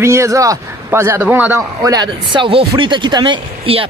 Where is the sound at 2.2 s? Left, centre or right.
Right.